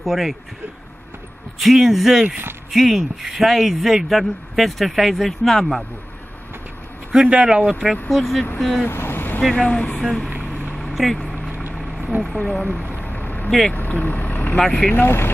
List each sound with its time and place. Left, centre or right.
0.0 s a man's voice: centre
1.6 s a man's voice: centre
7.1 s speech: centre
8.1 s a man's voice: centre
8.8 s vehicle: left
9.4 s speech: centre
9.7 s speech: left
10.4 s vehicle: left
10.8 s vehicle: centre
12.2 s speech: centre
12.6 s vehicle: left
13.7 s speech: left
14.6 s speech: centre
14.9 s speech: left